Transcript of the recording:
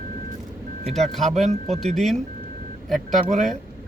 এটা খাবেন প্রতিদিন একটা করে।